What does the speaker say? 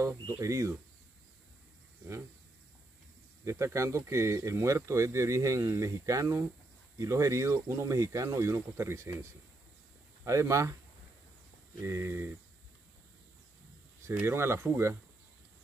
Dos heridos, ¿verdad? Destacando que el muerto es de origen mexicano y los heridos, uno mexicano y uno costarricense. Además, se dieron a la fuga.